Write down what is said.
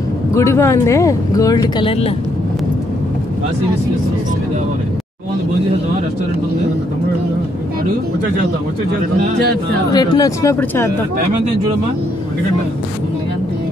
గుడి బాగుంది, gold colour లా. కాశీ విశ్వేశ్వర స్వామి దేవాలయం బాగుంది. భోజనం చేద్దామా? రెస్టారెంట్ ఉంది. రిటర్న్ వచ్చినప్పుడు చేద్దాం. టైం ఎంత చూడమ్మా.